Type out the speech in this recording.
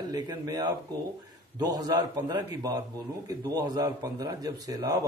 लेकिन मैं आपको 2015 की बात बोलूं कि 2015 जब सैलाब।